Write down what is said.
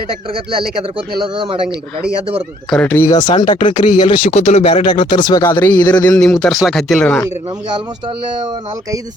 Tractor ಗತ್ಲೆ ಅಲ್ಲೇ ಕೆದರ್ಕೋತ ನಿಲ್ಲದ ಮಾಡಂಗಿಲ್ರಿ, ಗಾಡಿ ಎದ್ದು ಬರ್ತದೆ. ಕರೆಕ್ಟ್ ರೀ. ಈಗ ಸಣ್ಣ ಟ್ರ್ಯಾಕ್ಟರ್ ರೀ, ಎಲ್ಲರೂ ಸಿಕ್ಕೋತಲು ಬೇರೆ ಟ್ರ್ಯಾಕ್ಟರ್ ತರಿಸ್ಬೇಕಾದ್ರಿ, ಇದರದಿಂದ ನಿಮ್ಗೆ ತರ್ಸ್ಲಾಕ್ ಹತ್ತಿಲ್ಲ ನಾ. ಇಲ್ರಿ, ನಮ್ಗೆ ಆಲ್ಮೋಸ್ಟ್ ಆಲ್ 4-5.